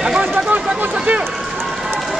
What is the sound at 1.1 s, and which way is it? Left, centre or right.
Speech, right.